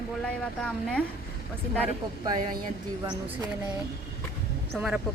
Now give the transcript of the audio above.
બોલાવ્યા હતા અમને. પછી મારા પપ્પાએ અહીંયા જ જીવવાનું છે ને તમારા.